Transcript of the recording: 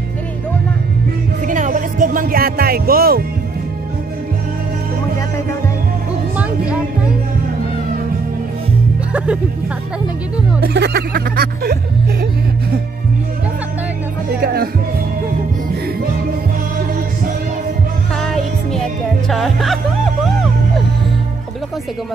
Diri, doon na. Sige na, what is gugmang giatay? Go! Gugmang giatay daw dai. Gugmang giatay. Atay na gid ron. Ikaw. Hi, it's me again, Char. Kabalo ko sa.